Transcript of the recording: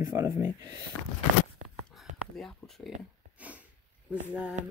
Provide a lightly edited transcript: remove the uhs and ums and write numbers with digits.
In front of me. The apple tree in. Was